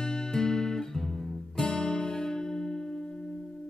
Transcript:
(no speech)